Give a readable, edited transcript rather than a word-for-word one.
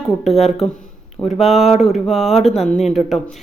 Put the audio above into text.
കൂട്ടുകാർക്കും ഒരുപാട് ഒരുപാട് നന്ദിയുണ്ട് കേട്ടോ.